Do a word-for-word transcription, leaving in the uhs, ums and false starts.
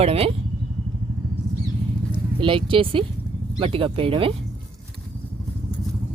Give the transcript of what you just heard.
ఇలా ఇచ్చేసి మట్టి కప్పేయడమే.